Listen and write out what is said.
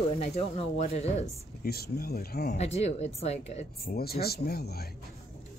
And I don't know what it is. You smell it, huh? I do. It's like, it's What's it smell like?